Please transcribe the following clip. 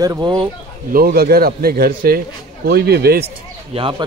अगर वो लोग अगर अपने घर से कोई भी वेस्ट यहाँ पर।